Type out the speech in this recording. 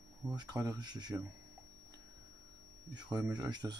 War ich gerade richtig hier? Ich freue mich, euch das